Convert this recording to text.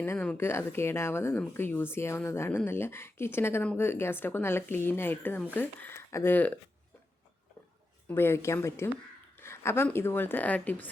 തന്നെ നമുക്ക് അത് കേടാവാതെ നമുക്ക് യൂസ് ചെയ്യാവുന്നതാണ്. നല്ല കിച്ചണൊക്കെ നമുക്ക് ഗ്യാസ് സ്റ്റവ് നല്ല ക്ലീനായിട്ട് നമുക്ക് അത് ഉപയോഗിക്കാൻ പറ്റും. അപ്പം ഇതുപോലത്തെ ടിപ്സ്.